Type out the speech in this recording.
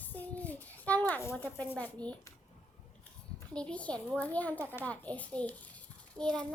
ซี่ด้านหลังมันจะเป็นแบบนี้ นี่พี่เขียนมั่วพี่ทำจากกระดาษ A4 นี่ด้าน